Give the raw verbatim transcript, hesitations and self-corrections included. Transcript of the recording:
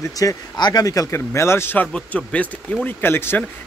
দিচ্ছে আগামীকালকের মেলার সর্বোচ্চ best unique collection.